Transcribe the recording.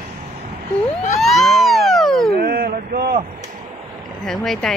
Good, let's go. 很会带。